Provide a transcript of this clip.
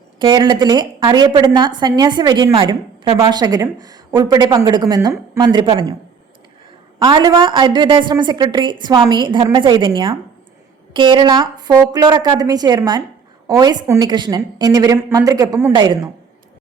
കേരളത്തിലെ അറിയപ്പെടുന്ന സന്യാസിവര്യന്മാരും പ്രഭാഷകരും ഉൾപ്പെടെ പങ്കെടുക്കുമെന്നും മന്ത്രി പറഞ്ഞു. Aluva അദ്വൈതാശ്രമ secretary Swami Dharmachaitanya, Kerala folklore academy chairman OS Unnikrishnan എന്നിവരും മന്ത്രിക്കൊപ്പം ഉണ്ടായിരുന്നു.